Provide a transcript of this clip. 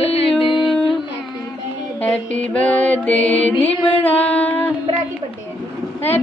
You. Happy birthday, Nimra. Nimra की birthday है।